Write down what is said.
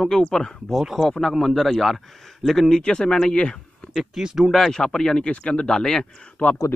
के ऊपर बहुत खौफनाक मंजर है यार, लेकिन नीचे से मैंने ये एक चीज़ ढूंढा है, शापर यानी कि इसके अंदर डाले हैं तो आपको।